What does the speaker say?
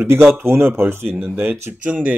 네가 돈을 벌 수 있는데 집중되어.